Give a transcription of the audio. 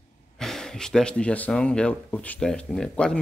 Os testes de injeção já é outros testes, né? Quase.